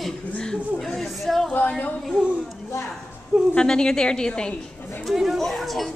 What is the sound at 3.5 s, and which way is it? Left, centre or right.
A woman's voice, centre.